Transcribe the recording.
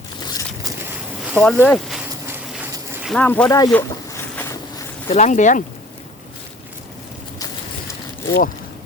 ถอนเลย น้ำพอได้อยู่ แต่ลังแดง โอ้